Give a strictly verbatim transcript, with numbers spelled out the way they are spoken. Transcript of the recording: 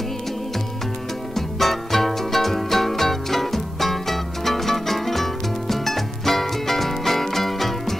(no speech)